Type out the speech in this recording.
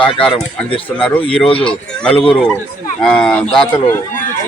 సహకారం అందిస్తున్నారు. ఈరోజు నలుగురు దాతలు.